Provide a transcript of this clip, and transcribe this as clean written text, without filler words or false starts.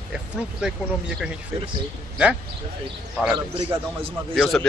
É fruto da economia que a gente fez. Perfeito. Né? Perfeito. Parabéns. Cara, brigadão mais uma vez. Deus abençoe.